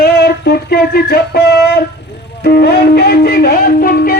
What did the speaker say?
तुटकेची छप्पर, तोडक्याची घर, तुटके.